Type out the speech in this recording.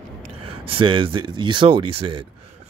Says, you saw what he said.